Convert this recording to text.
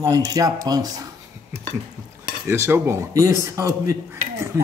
Nós encher a pança. Esse é o bom. Esse é o.